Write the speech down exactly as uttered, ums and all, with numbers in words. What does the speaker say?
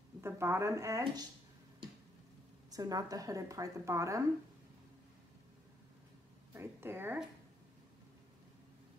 The bottom edge, so not the hooded part, the bottom, right there.